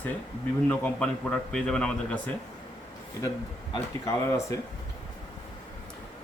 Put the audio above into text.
বিভিন্ন কোম্পানির প্রোডাক্ট পেয়ে যাবেন আমাদের কাছে। এটা আরেকটি কালার আছে।